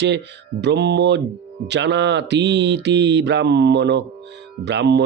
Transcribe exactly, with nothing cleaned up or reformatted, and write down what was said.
ব্রহ্ম জানাতীতি ব্রাহ্মণ। ব্রাহ্মণ।